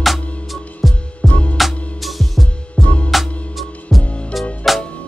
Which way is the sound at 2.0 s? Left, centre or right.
Centre.